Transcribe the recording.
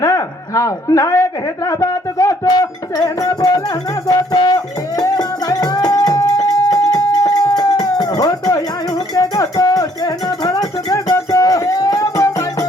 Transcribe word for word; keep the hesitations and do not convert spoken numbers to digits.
ना. हा. नायक हैदराबाद गोतो, सेन बोला ना गोतो. ए वा भाई वा. होतो यायू के गोतो, सेन भरत के गोतो. ए बोल भाई.